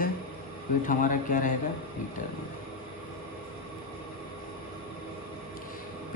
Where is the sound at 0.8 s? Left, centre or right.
Left.